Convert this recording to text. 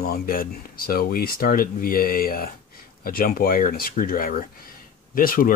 Long dead. So we start it via a jump wire and a screwdriver. This would work.